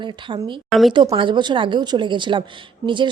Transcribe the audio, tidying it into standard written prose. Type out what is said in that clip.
ঠাম্মি, আমি তো 5 বছর আগেও চলে গেছিলাম নিজের।